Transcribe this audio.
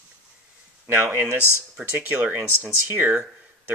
Now in this particular instance here,